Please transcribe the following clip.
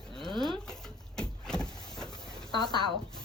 ต่อเต่า